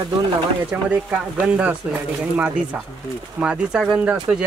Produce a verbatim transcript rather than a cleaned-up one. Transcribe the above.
दोन लावा. याच्यामध्ये का गंध असतो या ठिकाणी मादीचा मादीचा गंध असतो. ज्या.